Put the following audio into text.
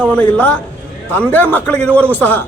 ಇಲ್ಲ. ತಂದೆ ಮಕ್ಕಳಿಗೆ ಇದುವರೆಗೂ ಸಹ.